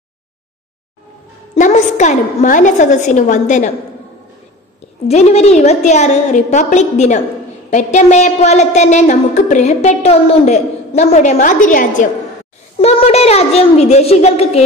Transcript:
നമസ്കാരം, മാനസദസ്സിന് വന്ദനം. ജനുവരി 26 റിപ്പബ്ലിക് ദിനം. പെറ്റമ്മയെ പോലെ തന്നെ നമുക്ക് പ്രിയപ്പെട്ട ഒന്നുണ്ട്, നമ്മുടെ മാതൃരാജ്യം. നമ്മുടെ രാജ്യം വിദേശികൾക്ക്.